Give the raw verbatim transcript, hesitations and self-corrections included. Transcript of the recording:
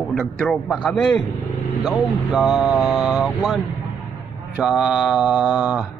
Nagtropa kami doon sa kwan, sa.